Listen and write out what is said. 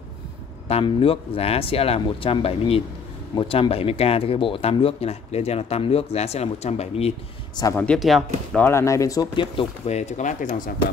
Tăm nước giá sẽ là 170.000, 170k cho cái bộ tăm nước như này. Lên cho là tăm nước giá sẽ là 170.000. Sản phẩm tiếp theo đó là nay bên shop tiếp tục về cho các bác cái dòng sản phẩm.